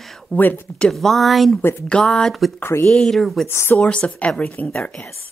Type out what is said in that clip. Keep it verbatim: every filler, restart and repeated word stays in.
with divine, with God, with creator, with source of everything there is.